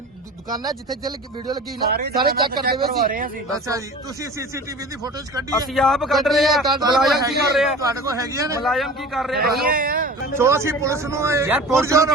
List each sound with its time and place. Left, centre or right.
0.5 s a man's voice: centre
1.9 s speech: right
3.7 s a man's voice: centre
5.7 s a man's voice: centre
7.8 s a man's voice: centre
9.6 s speech: right
10.3 s a man's voice: centre